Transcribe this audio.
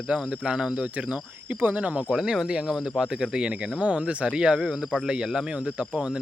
தான் வந்து பிளானை வந்து வச்சிருந்தோம். இப்போ வந்து நம்ம குழந்தைய வந்து எங்கே வந்து பார்த்துக்கிறது? எனக்கு என்னமோ வந்து சரியாகவே வந்து படல, எல்லாமே வந்து தப்பாக வந்து.